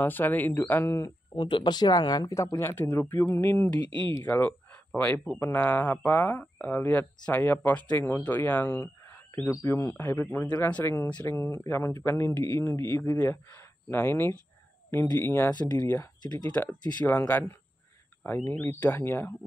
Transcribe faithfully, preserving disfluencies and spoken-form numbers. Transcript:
Selain indukan untuk persilangan, kita punya Dendrobium nindii. Kalau Bapak Ibu pernah apa lihat saya posting untuk yang Dendrobium hybrid melintir kan sering-sering saya menunjukkan nindii nindii gitu ya. Nah, ini nindii-nya sendiri ya, jadi tidak disilangkan. Nah, ini lidahnya.